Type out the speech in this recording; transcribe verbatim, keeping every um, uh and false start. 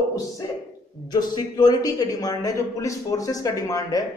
उससे जो सिक्योरिटी का डिमांड है, जो पुलिस फोर्सेस का डिमांड है।